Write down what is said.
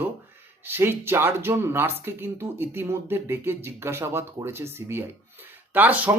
সেই চারজন নার্সকে কিন্তু ইতিমধ্যে ডেকে জিজ্ঞাসাবাদ করেছে সিবিআই। তার সঙ্গে।